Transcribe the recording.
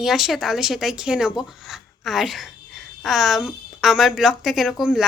নিয়ে আসে তাহলে সেটাই খেয়ে নেবো। আর আমার ব্লগটা কীরকম।